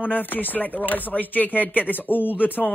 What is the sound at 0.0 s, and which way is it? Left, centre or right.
Speech, left.